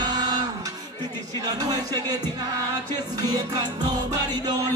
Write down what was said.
Pretty she don't know where she getting her chest vacant, nobody don't.